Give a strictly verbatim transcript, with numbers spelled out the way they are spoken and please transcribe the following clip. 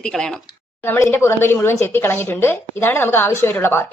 കളയണം. നമ്മൾ ഇതിന്റെ പുറന്തൊലി മുഴുവൻ ചെത്തി കളഞ്ഞിട്ടുണ്ട്. ഇതാണ് നമുക്ക് ആവശ്യമായിട്ടുള്ള പാർട്ട്.